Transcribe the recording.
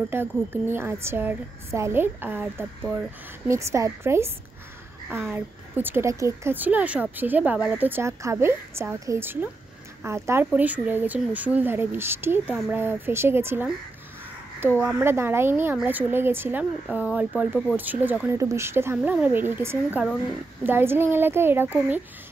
ওটা ঘুগনি, আচার, স্যালাড আর তারপর mix fried rice, আর পুচকেটা কেক খাচ্ছিলো। আর সব শেষে বাবারা তো চা খাবেই, চা খেয়েছিল। আর তারপরেই শুরু হয়ে গেছিলো মুষলধারে বৃষ্টি, তো আমরা ফেসে গেছিলাম। তো আমরা দাঁড়াইনি, আমরা চলে গেছিলাম। অল্প অল্প পড়ছিলো, যখন একটু বৃষ্টিটা থামলো আমরা বেরিয়ে গেছিলাম, কারণ দার্জিলিং এলাকায় এরকমই।